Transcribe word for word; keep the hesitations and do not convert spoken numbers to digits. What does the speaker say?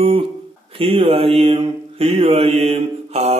Here I am, here I am, how.